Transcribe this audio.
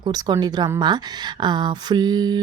ಕೂರಿಸ್ಕೊಂಡಿದ್ರು ಅಮ್ಮ. ಫುಲ್.